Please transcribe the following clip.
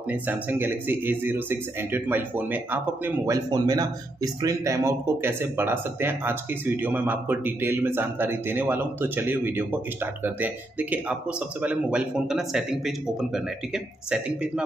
अपने Samsung Galaxy A06 Android mobile phone में आप अपने मोबाइल फ़ोन में ना screen time out को कैसे बढ़ा सकते हैं, आज की इस वीडियो में मैं आपको डिटेल में जानकारी देने वाला हूं। तो चलिए वीडियो को स्टार्ट करते हैं। देखिए, आपको सबसे पहले मोबाइल फ़ोन का ना setting page open करना है, ठीक है। सेटिंग पेज में।